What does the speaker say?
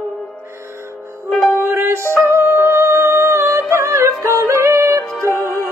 У решета евкаліпту.